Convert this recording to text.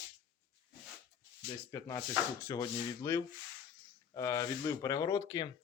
Десь 15 штук сьогодні відлив. Відлив перегородки.